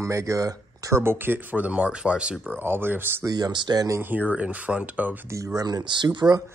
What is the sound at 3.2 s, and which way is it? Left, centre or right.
Speech, right.